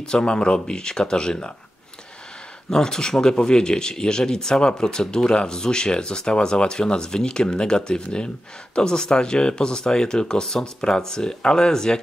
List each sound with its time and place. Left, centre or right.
0.0 s speech: left
2.7 s speech: centre